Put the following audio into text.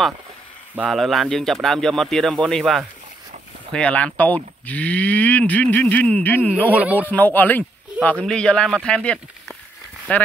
បាទឥឡូវឡានយើងចាប់ដើមយកមកទៀតបងប្អូននេះបាទ។ អូខេអាឡានតូចយីនយីនយីនយីនយីនអូរបូតស្នោកអស់លីង។ តោះគឹមលីយកឡានមកថែមទៀត។